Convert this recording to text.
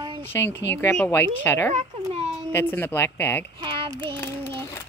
Shane, can you grab a white cheddar that's in the black bag? Having.